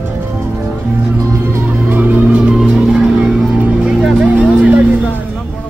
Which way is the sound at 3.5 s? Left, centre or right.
Centre.